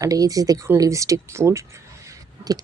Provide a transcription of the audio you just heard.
আর এই যে দেখুন লিপস্টিক ফুল।